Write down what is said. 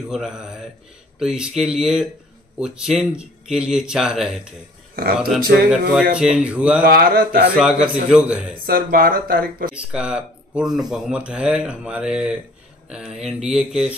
हो रहा है, तो इसके लिए वो चेंज के लिए चाह रहे थे और तो अंतर्गत चेंज हुआ। 12 तारीख स्वागत योग्य है सर। 12 तारीख पर इसका पूर्ण बहुमत है हमारे एनडीए के।